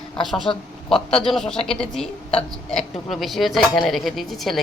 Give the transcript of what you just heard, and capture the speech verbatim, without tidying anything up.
আর শশা কর্তার জন্য শশা কেটেছি, তার এক টুকরো বেশি হয়েছে, এখানে রেখে দিয়েছি ছেলে।